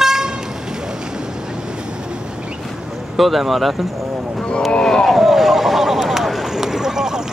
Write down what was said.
Thought that might happen. Oh my God.